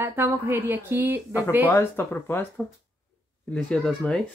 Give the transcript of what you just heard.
Tá uma correria aqui, bebê. A propósito, Feliz Dia das Mães.